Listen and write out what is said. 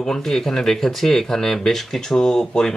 দ্রবণটি এখানে রেখেছি, এখানে বেশ কিছু পরিমাণ।